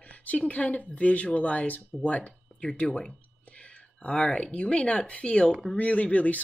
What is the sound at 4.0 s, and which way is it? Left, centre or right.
Speech, left.